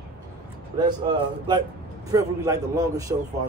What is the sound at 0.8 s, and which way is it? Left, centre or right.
Speech, centre.